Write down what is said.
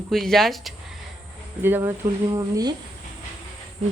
Just যে আমাদের তুলসী মন্দির।